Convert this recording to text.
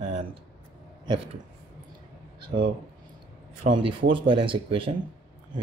and F2. So from the force balance equation, we